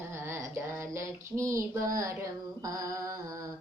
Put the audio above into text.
Lakshmi Baramma.